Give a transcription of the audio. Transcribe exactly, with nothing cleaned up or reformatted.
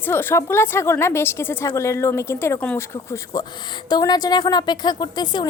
সবগুলা ছাগল না, বেশ কিছু ছাগলের লোমই কিন্তু এরকম উস্কো খুস্কো। তো ওনার জন্য এখন অপেক্ষা করতেছি। উনি।